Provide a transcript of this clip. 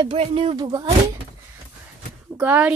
Brand new Bugatti. Bugatti.